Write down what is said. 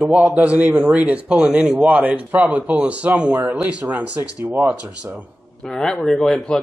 DeWalt doesn't even read it's pulling any wattage. It's probably pulling somewhere at least around 60 watts or so. All right, we're going to go ahead and plug